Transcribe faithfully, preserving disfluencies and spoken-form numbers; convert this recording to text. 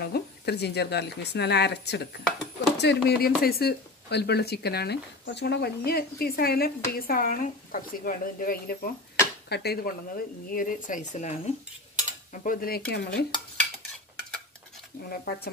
മുളകും ഇത്ര ginger garlic paste നല്ല അരച്ചെടുക്കുക. കുറച്ചൊരു മീഡിയം സൈസ് വലിപ്പമുള്ള ചിക്കനാണ്. കുറച്ചും കൂടെ വലിയ പീസായാലും പീസാണ് കപ്സിക്ക് വേണ്ടത്. എന്റെ കയ്യിലിപ്പോൾ കട്ട് ചെയ്ത് കൊണ്ടുവന്നത് ഈ ഒരു സൈസിലാണ്. അപ്പോൾ ഇതിലേക്ക് നമ്മൾ നമ്മളെ പച്ച